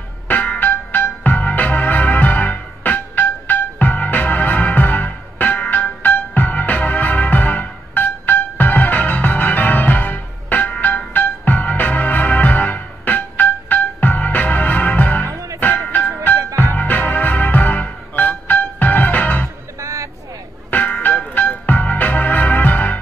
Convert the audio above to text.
I want to take a picture with the bobcat. Huh? Picture with the bobcat.